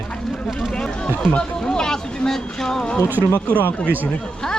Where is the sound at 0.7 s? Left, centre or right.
Left.